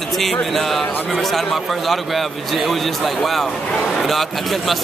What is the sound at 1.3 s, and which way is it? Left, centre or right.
Speech, centre.